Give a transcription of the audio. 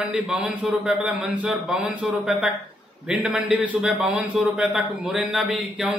मंडी 5200 रुपए तक, मंदसौर 5200 रुपए तक, भिंड मंडी भी सुबह 5200 रुपए तक, मुरैना भी 51।